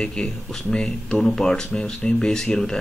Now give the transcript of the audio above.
कि उसमें दोनों पार्ट्स में उसने बेस ईयर बताया।